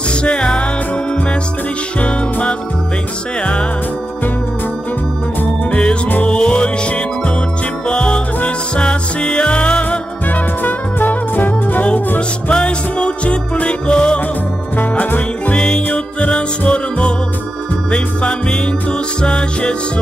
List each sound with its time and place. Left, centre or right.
0.1 s music: centre
2.0 s music: left
5.7 s music: left
10.6 s music: left
12.4 s music: left
14.8 s music: left
15.5 s music: centre